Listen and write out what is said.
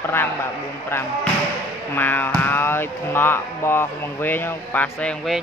5បាទ4 5មកហើយថ្នាក់បោះវងវែងប៉ាសេងវែង។